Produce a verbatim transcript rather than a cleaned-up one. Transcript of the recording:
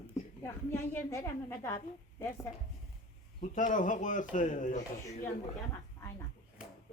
Yakmayan yer nere Mehmet abi? Dersen Bu tarafa koyarsa ya yakar. Şu yanda yana aynen.